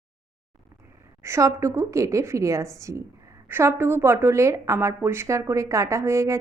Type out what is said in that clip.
সবটুকু কেটে ফিরে আসছি। সবটুকু পটলের আমার পরিষ্কার করে কাটা হয়ে গেছে।